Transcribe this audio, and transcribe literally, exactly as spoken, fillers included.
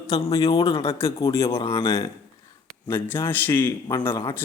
தன்மையோடு நடக்கக்கூடியவரான நஜ்ஜாஷி மன்னர் ஆட்சி.